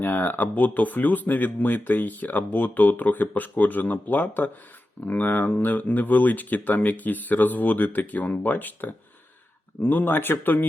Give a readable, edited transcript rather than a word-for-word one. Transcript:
Або то флюс не відмитий, або то трохи пошкоджена плата. Невеличкі там якісь розводи такі, вон, бачите. Ну, начебто.